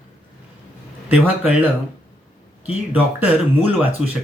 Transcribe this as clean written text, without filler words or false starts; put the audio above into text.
तेव्हा कळलं की डॉक्टर मूल वाचवू शकत.